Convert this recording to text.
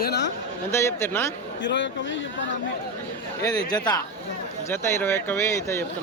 ఎంత చెప్తున్నా? 21,000 చెప్పాను అన్ని. ఏది జత? జత 21,000 అయితే చెప్తున్నా.